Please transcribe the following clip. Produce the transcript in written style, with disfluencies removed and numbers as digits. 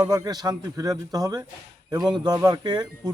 দরবারকে শান্তি ফিরিয়ে দিতে হবে এবং দরবারকে।